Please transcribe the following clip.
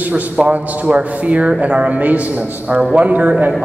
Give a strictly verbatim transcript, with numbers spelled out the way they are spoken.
Responds to our fear and our amazement, our wonder and